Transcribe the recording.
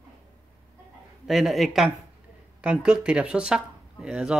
Đây là e căng, căng cước thì đẹp xuất sắc do.